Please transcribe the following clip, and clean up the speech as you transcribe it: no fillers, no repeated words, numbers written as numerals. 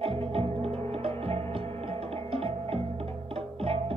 (no speech)